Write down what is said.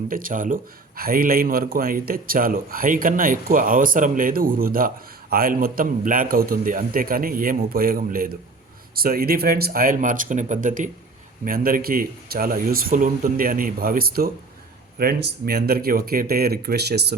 ఉంటే చాలు. High line వరకు అయితే చాలు. హై కన్నా ఎక్కువ అవసరం లేదు, వృధా. ఆయిల్ మొత్తం బ్లాక్ అవుతుంది, అంతేకాని ఏం ఉపయోగం లేదు. సో ఇది ఫ్రెండ్స్ ఆయిల్ మార్చుకునే పద్ధతి. మీ అందరికీ చాలా యూస్ఫుల్ ఉంటుంది అని భావిస్తూ ఫ్రెండ్స్, మీ అందరికీ ఒకటే రిక్వెస్ట్ చేస్తున్నాను.